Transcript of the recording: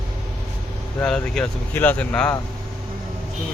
দেখি তুমি খিলাছেন না? তুমি।